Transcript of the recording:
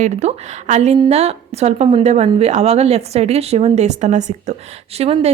ಹಿಡಿದು ಅಲ್ಲಿಂದ ಸ್ವಲ್ಪ ಮುಂದೆ ಬಂದ್ವಿ. ಆವಾಗ ಲೆಫ್ಟ್ ಸೈಡ್ಗೆ ಶಿವನ ದೇವಸ್ಥಾನ ಸಿಕ್ತು. ಶಿವನ.